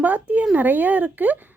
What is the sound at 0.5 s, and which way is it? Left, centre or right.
Speech, right.